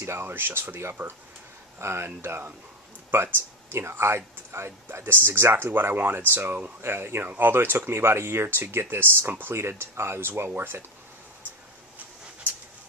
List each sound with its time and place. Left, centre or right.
0.0 s speech: right
0.3 s speech: right
1.8 s speech: right
3.7 s speech: right
6.8 s speech: right
10.5 s speech: right